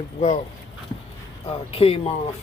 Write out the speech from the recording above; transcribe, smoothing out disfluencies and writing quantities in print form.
Well, came off.